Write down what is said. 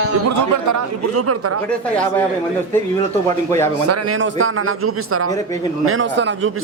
ఇప్పుడు చూపెడతారా? ఇప్పుడు చూపెడతారా? ఒకటేసారి 50 50 మంది వస్తే వీళ్ళతో పాటు ఇంకో 50 మంది. సరే, నేను వస్తా అన్న, నాకు చూపిస్తారా? వేరే పేషెంట్ ఉన్నారు. నేను వస్తా, నాకు చూపిస్తారా?